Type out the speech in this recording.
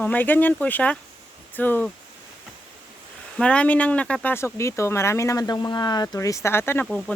Oh, may ganyan po siya. So, marami nang nakapasok dito. Marami naman daw mga turista ata na pupunta.